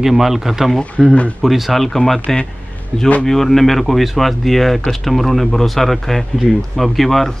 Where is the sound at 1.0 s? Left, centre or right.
Left.